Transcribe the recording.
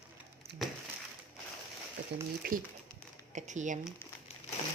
ก็จะมีพริก กระเทียม